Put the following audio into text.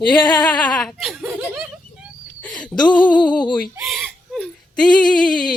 1, 2, 3।